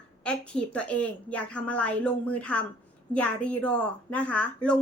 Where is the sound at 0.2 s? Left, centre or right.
Centre.